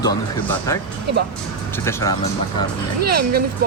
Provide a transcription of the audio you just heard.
Udon chyba, tak? Chyba. Czy też ramen, makaron? Nie wiem, jest.